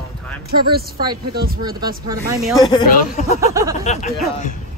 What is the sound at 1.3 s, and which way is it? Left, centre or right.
Speech, right.